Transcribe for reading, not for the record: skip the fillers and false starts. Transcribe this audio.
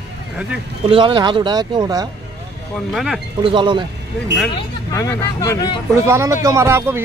है जी। पुलिस वालों ने हाथ उठाया, क्यों उठाया? कौन, मैंने? पुलिस वालों ने। नहीं, मैंने हमें नहीं पता। पुलिस वालों ने क्यों मारा आपको?